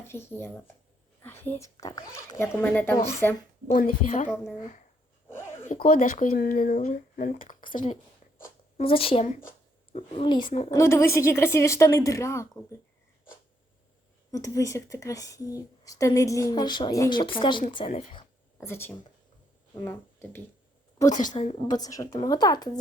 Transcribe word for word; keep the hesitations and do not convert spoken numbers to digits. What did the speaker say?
Офигела б. Офигеть. Так. Як у мене там О. все О, нифига. Заповнено. Яку одежку мені не нужно? У мене таке, к сожалению. Ну зачем? В ліс, ну. Ну дивись, які красиві штани Дракули. Ну дивись, як це красиво. Штани длинні. длинні Хорошо, як що ти скажеш на це нафіг? А зачем? Воно тобі. Бо це ж бо це шорти мого тата.